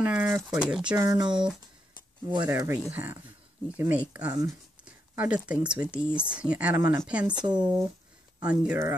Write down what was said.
For your journal, whatever you have. You can make other things with these. You add them on a pencil, on your